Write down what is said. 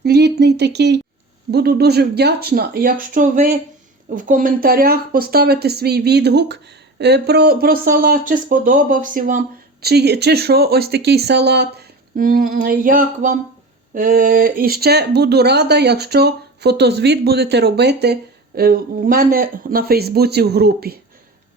Літній такий. Буду дуже вдячна, якщо ви в коментарях поставите свій відгук про салат, чи сподобався вам, чи що ось такий салат, як вам. І ще буду рада, якщо фотозвіт будете робити у мене на Фейсбуці в групі.